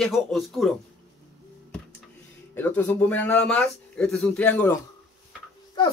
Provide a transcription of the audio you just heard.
Viejo oscuro. El otro es un boomerang nada más. Este es un triángulo.